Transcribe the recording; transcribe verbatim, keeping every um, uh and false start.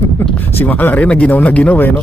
Si Mahal na rin, na ginaw na ginaw eh, no?